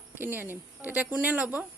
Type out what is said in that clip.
কিনি আনিম। তেতিয়া কোনে ল'ব?